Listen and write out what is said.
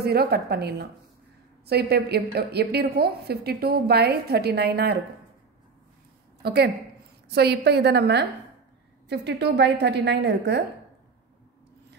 0 cut பண்ணிடலாம். So இப்போ எப்படி இருக்கும்? 52/39 இருக்கும். ஓகே, ஸோ இப்போ இதை நம்ம 52/39 இருக்குது.